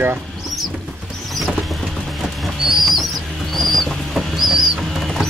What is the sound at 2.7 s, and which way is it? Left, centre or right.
Bird, centre.